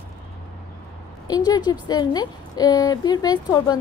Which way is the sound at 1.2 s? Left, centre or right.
Centre.